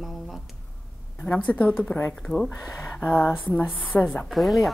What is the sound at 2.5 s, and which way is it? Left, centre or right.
A woman's voice, left.